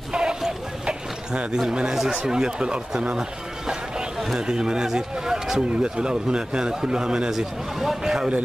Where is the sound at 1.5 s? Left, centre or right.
Centre.